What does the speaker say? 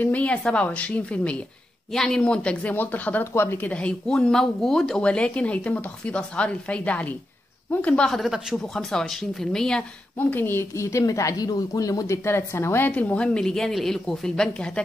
27%. يعني المنتج زي ما قلت لحضراتكم قبل كده هيكون موجود، ولكن هيتم تخفيض أسعار الفايدة عليه. ممكن بقى حضرتك تشوفه 25%، ممكن يتم تعديله ويكون لمدة 3 سنوات. المهم لجان الإلكو في البنك.